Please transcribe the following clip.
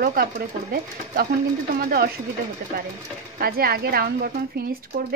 কাপড়ে করবে, তখন কিন্তু তোমাদের অসুবিধা হতে পারে। কাজে আগে round bottom finished করবে।